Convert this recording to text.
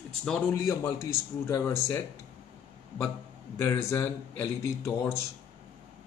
It's not only a multi-screwdriver set, but there is an LED torch.